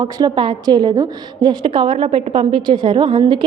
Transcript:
బాక్స్లో ప్యాక్ చేయలేదు, జస్ట్ కవర్లో పెట్టి పంపించేశారు. అందుకే.